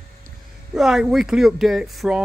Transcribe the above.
Right, weekly update from